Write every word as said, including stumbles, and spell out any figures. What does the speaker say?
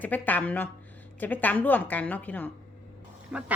จะไปตำเนาะจะไปตำร่วมกันเนาะพี่น้อง มาต